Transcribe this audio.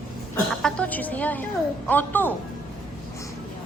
아빠 또 주세요 해. 어, 또.